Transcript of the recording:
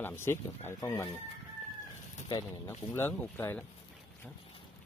Làm xiết được tại con mình. Cái cây này nó cũng lớn ok lắm. Đó.